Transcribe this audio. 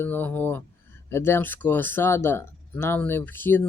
Едемського сада, нам необхідно.